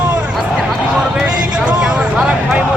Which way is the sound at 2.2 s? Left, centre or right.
Centre.